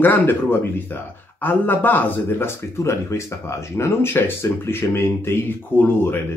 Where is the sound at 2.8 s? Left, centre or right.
Left.